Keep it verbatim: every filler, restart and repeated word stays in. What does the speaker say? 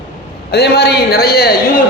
அதே மாதிரி நிறைய யூதர்கள்.